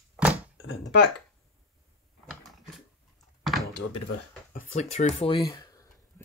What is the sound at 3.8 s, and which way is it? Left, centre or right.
Speech, left.